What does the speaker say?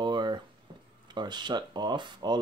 are shut off. All